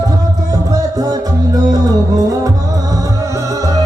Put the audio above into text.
যত ব্যথা ছিল গো আমার।